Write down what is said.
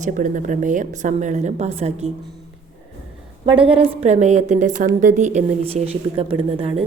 ആവശ്യപ്പെടുന്ന പ്രമേയം സമ്മേളനം പാസാക്കി. വടകര പ്രമേയത്തിന്റെ സന്തതി എന്ന് വിശേഷിപ്പിക്കപ്പെടുന്നതാണ്.